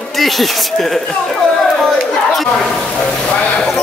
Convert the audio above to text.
Jesus.